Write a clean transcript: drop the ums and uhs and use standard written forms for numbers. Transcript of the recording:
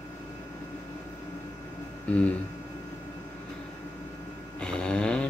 N.